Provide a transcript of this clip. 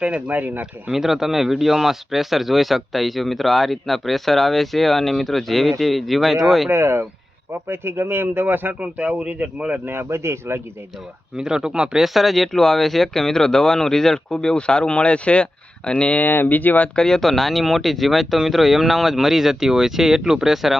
જ મારી નાખે. મિત્રો, તમે વિડીયોમાં પ્રેશર જોઈ શકતા હશો. મિત્રો, આ રીતના પ્રેશર આવે છે અને મિત્રો, જેવી તેવી જીવાત હોય. આપણે પપૈથી ગમે એમ દવા છાંટો ને તો આવું રિઝલ્ટ મળે જ નહીં, આ બધી જ લાગી જાય દવા. મિત્રો, ટૂંકમાં પ્રેશર જ એટલું આવે છે કે મિત્રો, દવાનું રિઝલ્ટ ખૂબ એવું સારું મળે છે. અને બીજી વાત કરીએ તો નાની મોટી જીવાત તો મિત્રો એમનામ જ મરી જતી હોય છે, એટલું પ્રેશર.